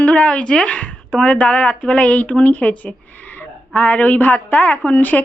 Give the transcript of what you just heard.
বন্ধুরা, ওই যে তোমাদের দাদা রাত্রিবেলা এইটুকুনি খেয়েছে, আর ওই ভাতটা এখন সে।